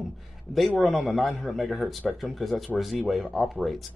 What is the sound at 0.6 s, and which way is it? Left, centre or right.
Speech, centre.